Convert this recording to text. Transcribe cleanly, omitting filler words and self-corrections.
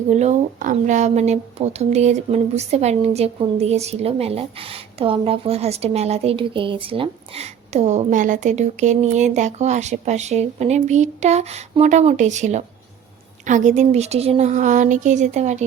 এগুলোও আমরা মানে প্রথম দিকে মানে বুঝতে পারিনি যে কোন দিকে ছিল মেলা। তো আমরা ফার্স্টে মেলাতেই ঢুকে গেছিলাম। তো মেলাতে ঢুকে নিয়ে দেখো আশেপাশে মানে ভিড়টা মোটামুটি ছিল। আগের দিন বৃষ্টির জন্য অনেকেই যেতে পারিনি।